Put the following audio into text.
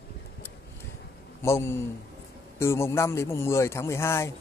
Từ mùng 5 đến mùng 10 tháng 12.